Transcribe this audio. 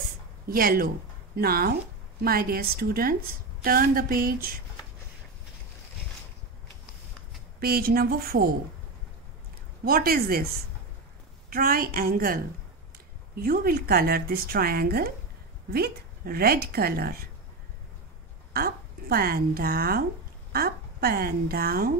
Yellow. Now, my dear students, turn the page. Page number 4. What is this? Triangle. You will color this triangle with red color. Up and down, up and down.